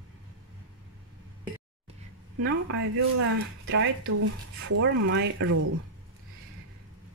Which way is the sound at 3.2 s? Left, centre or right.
Right.